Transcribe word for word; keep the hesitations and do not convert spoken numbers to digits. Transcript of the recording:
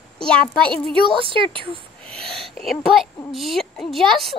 Yeah, but if you lost your tooth, but ju- just.